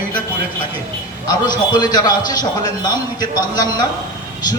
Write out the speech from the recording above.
করে থাকে। আরও সকলে যারা আছে সকলের নাম নিতে পারলাম না।